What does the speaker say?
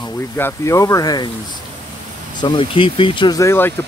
We've got the overhangs. Some of the key features they like to